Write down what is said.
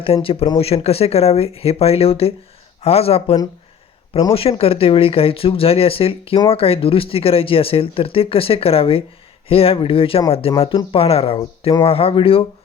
त्यांचे प्रमोशन कसे करावे हे पाहिले होते. आज आपण प्रमोशन करतेवेळी काही चूक झाली असेल किंवा काही दुरुस्ती करायची असेल तर ते कसे करावे हे ह्या व्हिडिओच्या माध्यमातून पाहणार आहोत. तेव्हा हा व्हिडिओ.